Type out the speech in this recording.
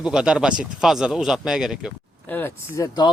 Bu kadar basit. Fazla da uzatmaya gerek yok. Evet, size dal.